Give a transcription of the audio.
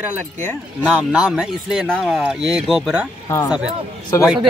लड़के नाम है, इसलिए नाम ये गोबरा सफेद।